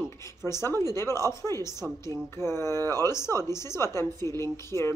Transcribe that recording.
For some of you, they will offer you something. Also, this is what I'm feeling here.